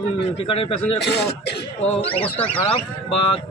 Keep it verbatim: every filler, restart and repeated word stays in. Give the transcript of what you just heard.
টিকাটের passenger খুব অ- অবস্থা খারাপ বা।